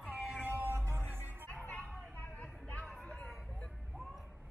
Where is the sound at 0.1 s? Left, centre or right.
Centre.